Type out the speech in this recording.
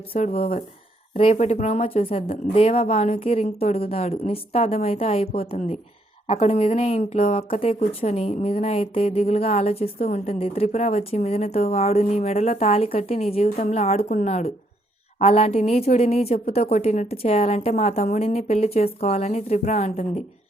Episode over. రేపటి promo చూసేద్దాం. దేవ భానుకి రింగ్ తొడుగుతాడు. నిశ్చితార్థమైతే అయిపోతుంది. అక్కడ మిథున ఇంట్లో ఒక్కతే కూర్చొని మిథున అయితే దిగులుగా ఆలోచిస్తూ ఉంటుంది. త్రిపుర వచ్చి మిథునతో, వాడు నీ మెడలో తాళి కట్టి నీ జీవితంలో ఆడుకున్నాడు. అలాంటి నీచుడిని చెప్పుతో కొట్టినట్టు చేయాలంటే మా తమ్ముడిని పెళ్లి చేసుకోవాలని త్రిపుర అంటుంది.